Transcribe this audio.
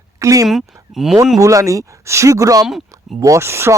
Claim Mann ভুলানি শীঘ্রম বর্ষম।